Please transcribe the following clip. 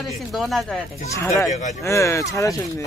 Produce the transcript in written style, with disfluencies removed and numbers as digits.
어르신 넣어놔줘야 돼. 예, 잘하셨네.